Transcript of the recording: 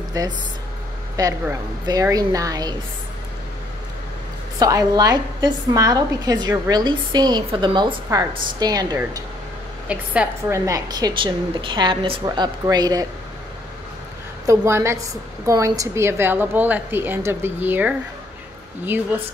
This bedroom, very nice. So I like this model because you're really seeing, for the most part, standard, except for in that kitchen, the cabinets were upgraded. The one that's going to be available at the end of the year, you will